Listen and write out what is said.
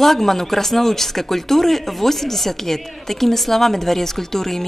Флагману краснолучской культуры 80 лет. Такими словами Дворец культуры имени